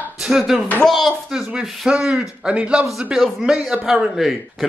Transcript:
To the rafters with food, and he loves a bit of meat apparently. Can